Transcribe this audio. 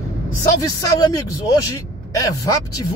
Salve, salve, amigos! Hoje é VaptVupt.